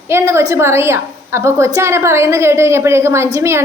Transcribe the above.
എന്ന് കൊച്ചു പറയുക. അപ്പോൾ കൊച്ചങ്ങനെ പറയുന്നത് കേട്ട് കഴിഞ്ഞപ്പോഴേക്കും മഞ്ജിമയാണ്.